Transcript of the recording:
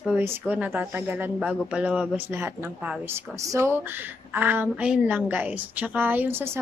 Pawis ko, natatagalan bago pa lumabas lahat ng pawis ko. So, ayun lang guys. Tsaka yung sa